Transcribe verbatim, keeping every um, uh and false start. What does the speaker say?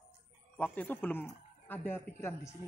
Waktu itu belum ada pikiran di sini.